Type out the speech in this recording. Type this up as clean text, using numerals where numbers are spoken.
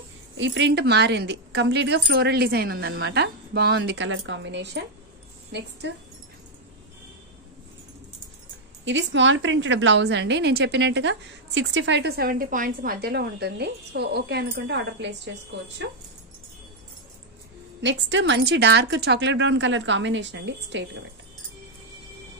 ఈ ప్రింట్ మారింది, కంప్లీట్ గా ఫ్లోరల్ డిజైన్ ఉందన్నమాట. బాగుంది colour combination. Next ఇది small printed blouse అండి. నేను చెప్పినట్టుగా 65 to 70 points మధ్యలో ఉంటుంది. సో ఓకే అనుకుంటే ఆర్డర్ ప్లేస్ చేసుకోవచ్చు. నెక్స్ట్ మంచి dark chocolate brown colour combination అండి. స్ట్రైట్ గా పెట్టు.